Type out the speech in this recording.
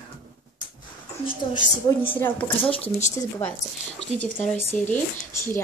Ну что ж, сегодня сериал показал, что мечты сбываются. Ждите второй серии.